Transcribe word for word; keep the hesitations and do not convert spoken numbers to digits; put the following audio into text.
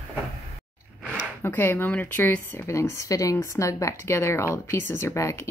Okay, moment of truth. Everything's fitting snug back together. All the pieces are back.